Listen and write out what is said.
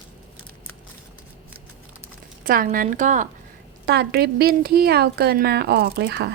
จากนั้นก็ ตัดริบบิ้นที่ยาวเกินมาออกเลยค่ะ